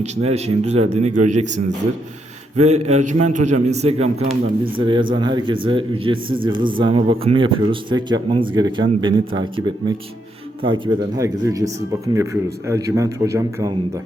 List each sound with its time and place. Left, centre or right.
0.0 s speech: right